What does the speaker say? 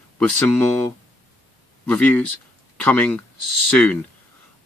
With some more reviews coming soon.